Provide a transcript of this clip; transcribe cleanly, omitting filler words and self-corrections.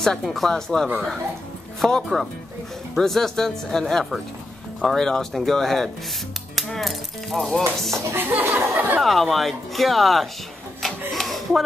Second class lever. Fulcrum, resistance, and effort. All right, Austin, go ahead. Oh, whoops. Oh my gosh. What